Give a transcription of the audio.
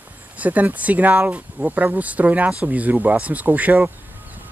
Se ten signál opravdu strojnásobí zhruba. Já jsem zkoušel.